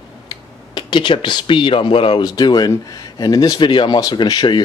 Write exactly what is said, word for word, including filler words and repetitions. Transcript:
Get you up to speed on what I was doing. And in this video I'm also going to show you